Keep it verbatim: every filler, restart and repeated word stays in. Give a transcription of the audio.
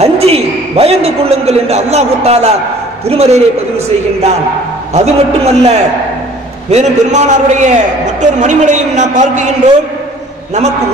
அஞ்சி பயந்து கொள்ளுங்கள் என்று அல்லாஹு தாலா திருமறையிலே பதிவு செய்கின்றான். அது மட்டுமல்ல, மேலும் பெருமானாருடைய மற்றொரு மணிமொழியையும் நாம் பார்க்கின்றோம். நமக்கு.